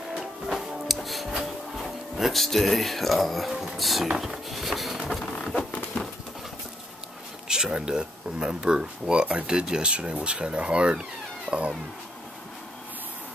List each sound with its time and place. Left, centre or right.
0.5 s music: centre
1.3 s speech: centre
4.5 s a sound: centre
5.2 s patter: centre
7.4 s speech: centre